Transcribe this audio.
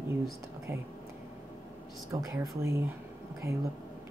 Used. Okay. Just go carefully. Okay, look.